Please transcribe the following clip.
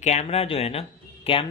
Camera जो है ना, कैमरा।